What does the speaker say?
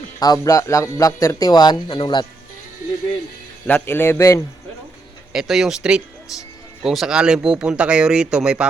Block 31. Anong lot? 11. Lot 11. Ito yung street. Kung sakaling pupunta kayo rito, may